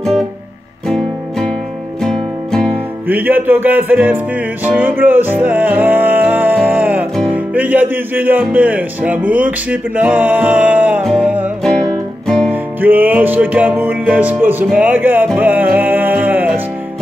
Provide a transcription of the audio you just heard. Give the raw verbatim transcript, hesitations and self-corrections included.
Φύγε απ' τον καθρέφτη σου μπροστά, για τη ζήλια μέσα μου ξυπνά. Κι όσο κι αν μου λες πως μ' αγαπάς,